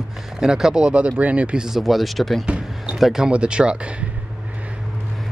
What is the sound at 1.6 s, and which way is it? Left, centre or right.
Speech, centre.